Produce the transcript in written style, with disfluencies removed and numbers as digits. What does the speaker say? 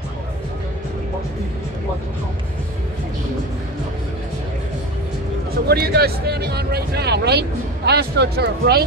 So what are you guys standing on right now, right? AstroTurf, right?